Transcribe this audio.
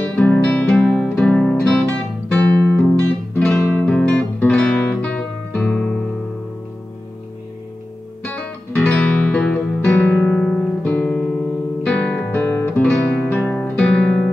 (no speech)